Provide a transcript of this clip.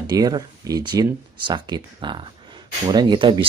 Hadir, izin sakit. Nah, kemudian kita bisa